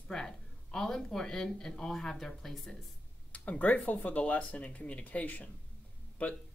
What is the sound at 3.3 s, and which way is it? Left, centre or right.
Speech, left.